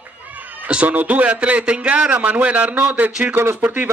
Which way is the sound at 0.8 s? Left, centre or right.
Right.